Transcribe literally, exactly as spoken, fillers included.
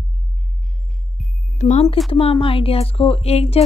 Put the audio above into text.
तमाम के तमाम आइडियाज़ को एक जगह।